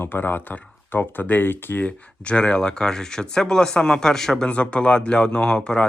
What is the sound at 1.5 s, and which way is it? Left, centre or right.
Speech, left.